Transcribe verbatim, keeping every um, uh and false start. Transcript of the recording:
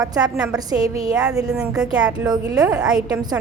WhatsApp number save ചെയ്യുക. അതിൽ നിങ്ങൾക്ക് കാറ്റലോഗിൽ ഐറ്റംസ്.